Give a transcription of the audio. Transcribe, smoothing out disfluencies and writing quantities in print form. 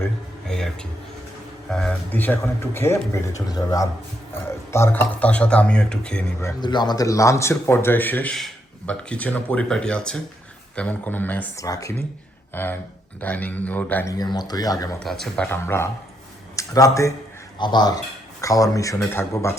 এই আর কি। দিশা এখন একটু খেয়ে বেডে চলে যাবে, আর তার সাথে আমিও একটু খেয়ে নিব। আলহামদুলিল্লাহ আমাদের লাঞ্চের পর্যায়ে শেষ, বাট কিচেনও পরিপাটি আছে, তেমন কোনো ম্যাচ রাখিনি। ডাইনিং ও ডাইনিংয়ের মতোই আগের মতো আছে, বাট আমরা রাতে আবার খাওয়ার মিশনে থাকবো।